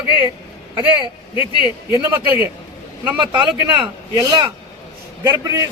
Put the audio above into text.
ಅದೇ ರೀತಿ ಹೆಣ್ಣು ಮಕ್ಕಳಿಗೆ ನಮ್ಮ ತಾಲೂಕಿನ ಎಲ್ಲ ಗರ್ಭಿಣಿ.